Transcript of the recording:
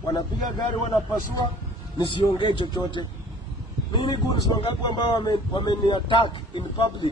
Wanapiga gari, wanapasua, nisiongee chochote. Mimi goons wangapi ambao wameni attack in public.